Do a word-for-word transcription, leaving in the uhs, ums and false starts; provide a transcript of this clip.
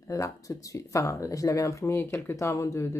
Là, tout de suite. Enfin, je l'avais imprimé quelques temps avant de, de